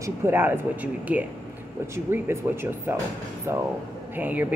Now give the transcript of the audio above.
You put out is what you get. What you reap is what you'll sow. So paying your